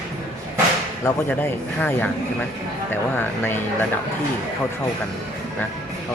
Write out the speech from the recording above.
เราก็จะได้ 5 อย่างใช่ไหมแต่ว่าในระดับที่เท่าๆกันนะ